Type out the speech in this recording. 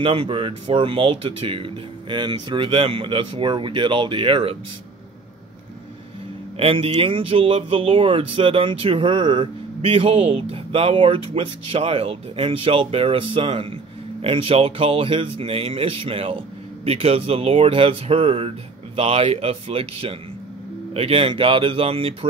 Numbered for multitude, and through them, that's where we get all the Arabs. And the angel of the Lord said unto her, Behold, thou art with child, and shalt bear a son, and shalt call his name Ishmael, because the Lord has heard thy affliction. Again, God is omnipresent.